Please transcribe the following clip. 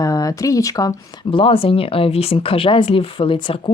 Трієчка, блазень, вісімка жезлів, лицар.